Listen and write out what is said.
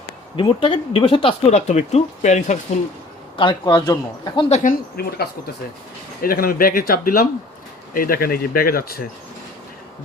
রিমোটটাকে ডিভাইসে টাচ করে রাখতে হবে একটু pairing successful connect করার জন্য। এখন দেখেন রিমোট কাজ করতেছে। এই দেখেন, আমি ব্যাকে চাপ দিলাম, এই দেখেন, এই যে ব্যাকে যাচ্ছে।